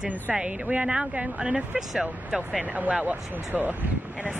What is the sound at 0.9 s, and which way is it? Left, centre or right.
Speech, right.